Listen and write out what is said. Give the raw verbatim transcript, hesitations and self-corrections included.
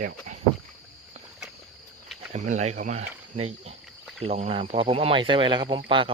แล้ว ให้มันไหลเข้ามาใน ร่องน้ำเพอผมเอาไม้ใส่ไว้แล้วครับผมปลาเขา